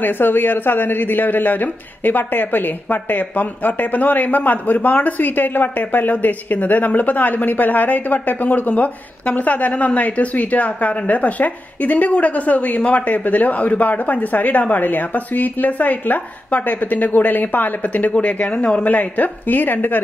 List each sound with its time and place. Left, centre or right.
0.0 s speech: left
18.9 s speech: left